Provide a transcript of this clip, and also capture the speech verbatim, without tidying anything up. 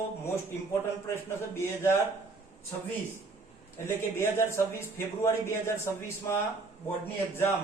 Most important પ્રશ્ન છે. બે હજાર છવ્વીસ એટલે કે બે હજાર છવ્વીસ ફેબ્રુઆરી બે હજાર છવ્વીસમાં બોર્ડની એક્ઝામ.